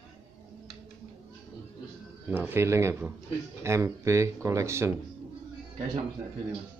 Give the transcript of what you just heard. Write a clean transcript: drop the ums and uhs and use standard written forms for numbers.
Nah, feeling ya, bro. MB Collection. Kayak sama nek bene, Mas.